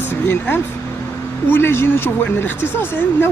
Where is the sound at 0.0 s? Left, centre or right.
Left.